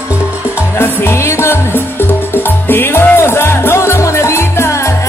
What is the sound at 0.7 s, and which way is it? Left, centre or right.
Music, left.